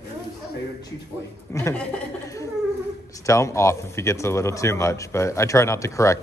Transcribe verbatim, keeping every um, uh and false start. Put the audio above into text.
Favorite chew toy. Just tell him off if he gets a little too much, but I try not to correct.